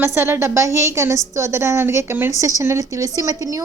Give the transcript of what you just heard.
ಮಸಾಲ ಡಬ್ಬ ಹೇಗೆ ಅನ್ನಿಸ್ತು ಅದನ್ನು ನನಗೆ ಕಮೆಂಟ್ ಸೆಕ್ಷನಲ್ಲಿ ತಿಳಿಸಿ. ಮತ್ತು ನೀವು.